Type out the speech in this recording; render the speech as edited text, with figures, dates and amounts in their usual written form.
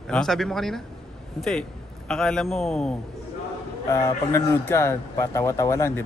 Ano sabi mo kanina? Hindi. Akala mo, pag nanonood ka, patawa-tawa lang, di